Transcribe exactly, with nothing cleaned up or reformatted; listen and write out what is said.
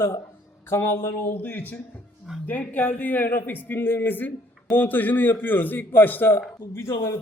Kanalları olduğu için denk geldiği yere Rafix pimlerimizin montajını yapıyoruz. İlk başta bu vidaları.